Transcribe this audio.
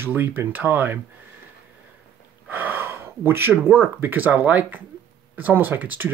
Leap in time, which should work because I like, it's almost like it's two